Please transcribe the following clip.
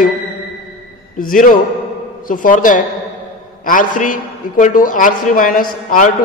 To 0. So for that R3 equal to R3 minus R2.